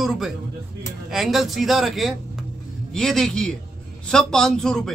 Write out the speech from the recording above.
रुपए। एंगल सीधा रखे, ये देखिए सब 500 रुपए।